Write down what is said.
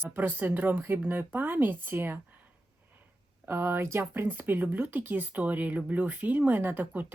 Про синдром хибної пам'яті. Я, в принципі, люблю такі історії, люблю фільми на таку.